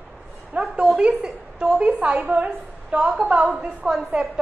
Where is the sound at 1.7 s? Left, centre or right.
Right.